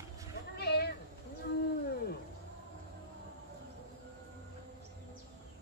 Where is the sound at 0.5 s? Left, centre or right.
Left.